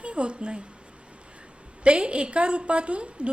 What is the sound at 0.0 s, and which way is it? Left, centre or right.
Speech, right.